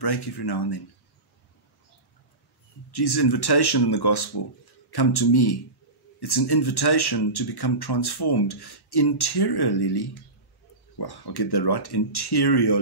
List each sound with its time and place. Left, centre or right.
0.0 s speech: left
2.9 s speech: left